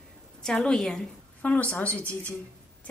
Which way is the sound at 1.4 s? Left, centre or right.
Left.